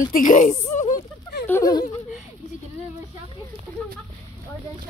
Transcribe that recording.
Guys. Order.